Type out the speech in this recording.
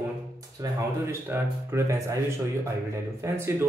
So how to restart today friends, I will show you, I will tell you. Friends, you